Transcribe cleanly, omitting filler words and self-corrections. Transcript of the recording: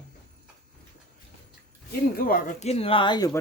กินคือว่าก็กินหลายอยู่.